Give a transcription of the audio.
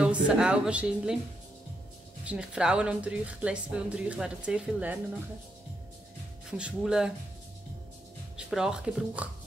Draussen auch wahrscheinlich. Wahrscheinlich die Frauen unter euch, die Lesben unter euch werden sehr viel lernen nachher. Vom schwulen Sprachgebrauch.